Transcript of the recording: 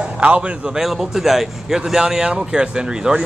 Alvin is available today here at the Downey Animal Care Center. He's already